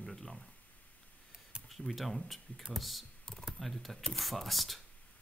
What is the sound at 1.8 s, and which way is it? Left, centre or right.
Speech, centre.